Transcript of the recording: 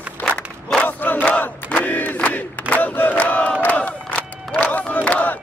Baskınlar bizi yıldıramaz. Baskınlar.